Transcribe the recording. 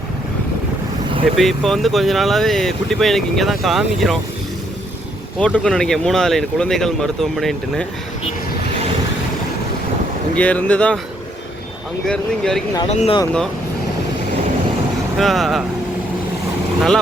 இப்போ வந்து கொஞ்ச நாளாகவே குட்டி பையனுக்கு இங்கே தான் காமிக்கிறோம். போட்டிருக்கோம்னு நினைக்கிறேன் 3வது லைன் குழந்தைகள் மருத்துவமனைன்ட்டுன்னு. இங்கேருந்து தான், அங்கேருந்து இங்கே வரைக்கும் நடந்து தான் வந்தோம். நல்லா.